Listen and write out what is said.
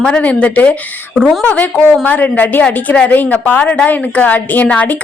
குமரன் இருந்துட்டு ரொம்பவே கோவமா 2 அடி அடிக்கிறாரு. இங்க பாருடா, எனக்கு என்னை அடிக்க.